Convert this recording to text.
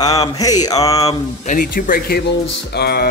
Hey, I need 2 brake cables.